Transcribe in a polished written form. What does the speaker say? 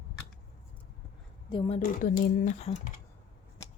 เดี๋ยวมาดูตัวเน้นนะคะ